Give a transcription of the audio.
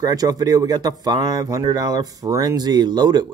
Scratch off video, we got the $500 Frenzy loaded.